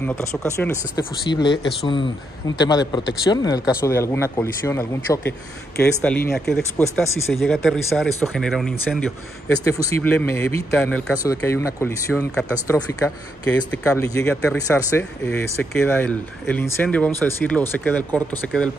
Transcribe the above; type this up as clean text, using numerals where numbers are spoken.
En otras ocasiones. Este fusible es un tema de protección en el caso de alguna colisión, algún choque, que esta línea quede expuesta. Si se llega a aterrizar, esto genera un incendio. Este fusible me evita, en el caso de que haya una colisión catastrófica, que este cable llegue a aterrizarse, se queda el incendio, vamos a decirlo, o se queda el corto, se queda el